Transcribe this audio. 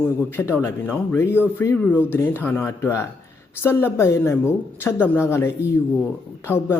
ငွေကိုဖြတ်တောက်လိုက်ပြီးနောက် Radio Free Europe သတင်းဌာနအတွက်ဆက်လက်ပတ်ရနိုင်ဖို့ချက်သမ္မတကလည်း EU ကိုထောက်ပံ့